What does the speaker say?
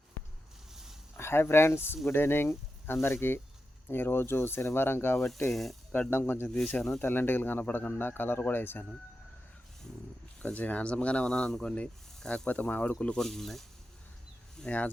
Hi friends, good evening అందరికీ. ఈరోజు శనివారం కాబట్టి గడ్డం కొంచెం తీశాను, తెల్లంటికలు కనపడకుండా కలర్ కూడా వేసాను. కొంచెం హ్యాండ్సమ్గానే ఉన్నాను అనుకోండి, కాకపోతే మా ఆవిడ కుళ్ళుకుంటుంది.